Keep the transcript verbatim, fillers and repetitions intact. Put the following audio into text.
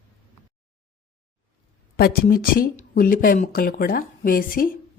పచ్చిమిర్చి, ఉల్లిపాయ ముక్కలు కూడా వేసి.